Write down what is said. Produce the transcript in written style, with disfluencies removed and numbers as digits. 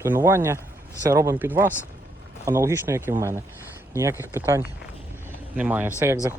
Тонування. Все робимо під вас, аналогічно, як і в мене. Ніяких питань немає. Все як захочете.